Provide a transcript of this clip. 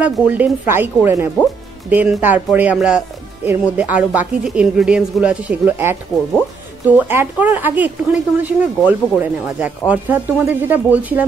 Golden fry করে নেব। দেন তারপরে আমরা এর মধ্যে আরো বাকি যে ইনগ্রিডিয়েন্টসগুলো আছে সেগুলো অ্যাড করব। তো অ্যাড করার আগে একটুখানি তোমাদের সঙ্গে গল্প করে নেওয়া যাক। অর্থাৎ তোমাদের যেটা বলছিলাম।